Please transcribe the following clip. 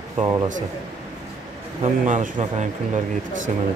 Xudo xohlasa. Hammani shunaqa kunlarga yetkazsin mana.